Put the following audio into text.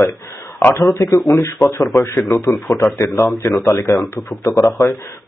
হয়। 18 থেকে 19 বছর বয়সের নতুন ভোটারদের নাম যেন তালিকায় অন্তর্ভুক্ত করা হয়।